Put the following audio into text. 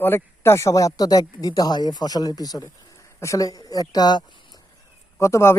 অনেকটা সবাই আত্মত্যাগ দিতে হয় এই ফসলের পিছনে। আসলে একটা কতভাবে।